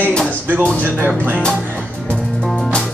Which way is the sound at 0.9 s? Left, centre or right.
Right.